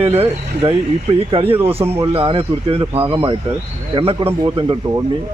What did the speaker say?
ഇതായി ഇപ്പോൾ ഈ കഴിഞ്ഞ ദിവസം മുതൽ ആനയെ തുരുത്തിയതിന്റെ ഭാഗമായിട്ട് എണ്ണക്കുടം പോത്തുങ്കൽ ടോമി,